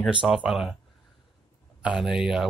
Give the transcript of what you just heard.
Herself on a